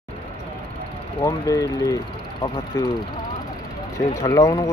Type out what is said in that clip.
원베일리 아파트 제일 잘 나오는.